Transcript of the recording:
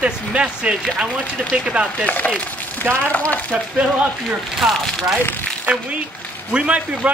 This message, I want you to think about this, is God wants to fill up your cup, right? And we might be running.